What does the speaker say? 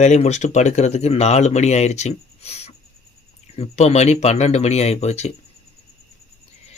வேலையை முடிச்சுட்டு படுக்கிறதுக்கு 4 மணி ஆயிடுச்சு. இப்போ மணி 12 மணி ஆகிப்போச்சு.